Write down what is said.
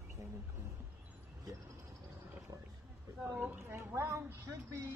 Cannon cool. Yeah, definitely. So a round should be.